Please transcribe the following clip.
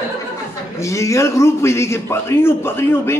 Y llegué al grupo y dije, padrino, padrino, ven.